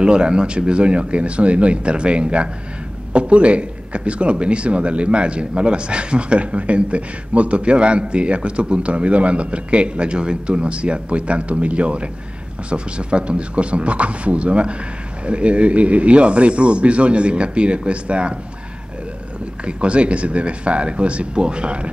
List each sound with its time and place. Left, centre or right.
0.0 s a man's voice: centre
19.6 s a man's voice: right